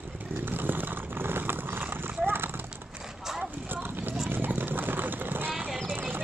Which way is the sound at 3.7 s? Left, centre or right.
Right.